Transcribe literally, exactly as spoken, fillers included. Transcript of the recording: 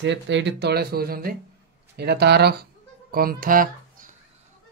ସେ ଏଇଠି ତଳେ ଶୋଉଛନ୍ତି। ଏଇଟା ତାର କନ୍ଥା।